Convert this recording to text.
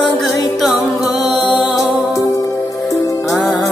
Tongo.